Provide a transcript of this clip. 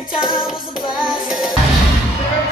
Time was a blast.